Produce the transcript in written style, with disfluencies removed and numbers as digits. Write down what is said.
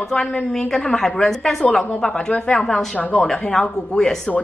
我坐在那边明明跟他们还不认识，但是我老公爸爸就会非常非常喜欢跟我聊天，然后姑姑也是，我。